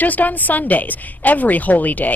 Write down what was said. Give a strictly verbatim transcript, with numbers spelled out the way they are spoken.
Just on Sundays, every holy day.